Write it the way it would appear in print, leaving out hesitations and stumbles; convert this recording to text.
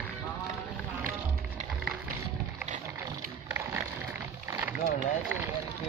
Lho, lha iki.